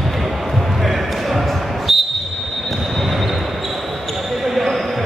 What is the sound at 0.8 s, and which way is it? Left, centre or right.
Basketball bounce, centre.